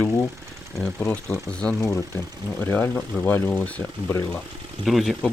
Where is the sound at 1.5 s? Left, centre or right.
Centre.